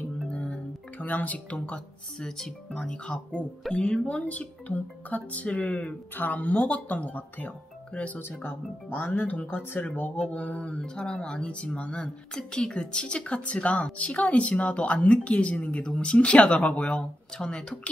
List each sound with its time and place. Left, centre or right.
0.3 s music: left
1.0 s speech: left
2.1 s speech: centre
2.9 s a woman's voice: left
8.2 s speech: left
10.8 s speech: centre
11.5 s a woman's voice: left
17.4 s speech: centre